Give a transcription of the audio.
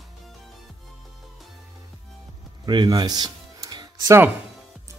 Really nice. So.